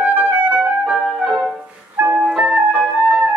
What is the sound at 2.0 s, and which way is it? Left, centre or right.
Music, centre.